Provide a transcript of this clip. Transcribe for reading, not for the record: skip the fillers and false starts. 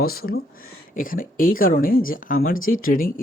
loss হলো এখানে এই কারণে যে আমার যেই ট্রেডিং